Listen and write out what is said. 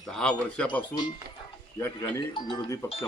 10 वर्षापासून या ठिकाणी विरोधी पक्ष.